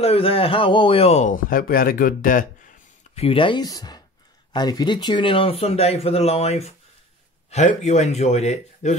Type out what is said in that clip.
Hello there, how are we all? Hope we had a good few days. And if you did tune in on Sunday for the live, hope you enjoyed it. There was